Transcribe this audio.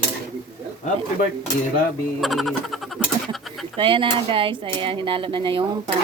Happy birthday, Rabi. So, ayan na guys. Ayan, hinalo na niya yung pan.